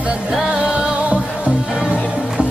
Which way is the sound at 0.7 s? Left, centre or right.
Right.